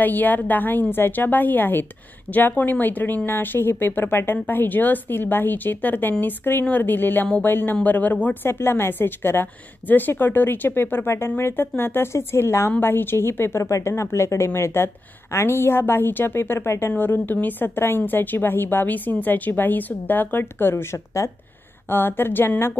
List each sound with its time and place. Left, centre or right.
0.0 s a woman's voice: left